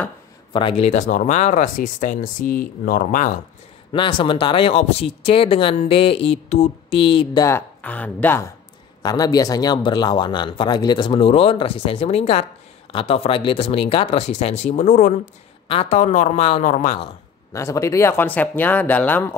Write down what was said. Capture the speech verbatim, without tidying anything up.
Fragilitas normal, resistensi normal. Nah, sementara yang opsi C dengan D itu tidak ada. Karena biasanya berlawanan. Fragilitas menurun, resistensi meningkat. Atau fragilitas meningkat, resistensi menurun. Atau normal-normal. Nah, seperti itu ya konsepnya dalam.